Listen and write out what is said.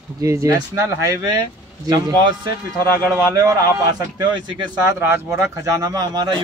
जी जी। National highway Champawat से पिथौरागढ़ वाले, और आप आ सकते हो। इसी के साथ राजबोरा खजाना में हमारा।